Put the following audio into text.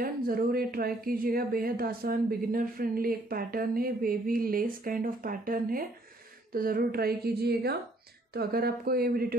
ज़रूर ये ट्राई कीजिएगा, बेहद आसान बिगिनर फ्रेंडली एक पैटर्न है, wavy lace kind of pattern है, तो ज़रूर ट्राई कीजिएगा। तो अगर आपको ये वीडियो।